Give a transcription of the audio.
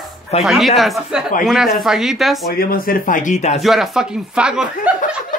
Faguitas. Unas faguitas. Hoy día vamos a hacer faguitas. You are a fucking faggot.